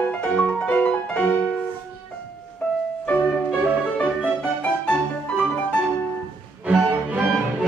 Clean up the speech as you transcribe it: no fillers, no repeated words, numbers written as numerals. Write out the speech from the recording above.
(no speech)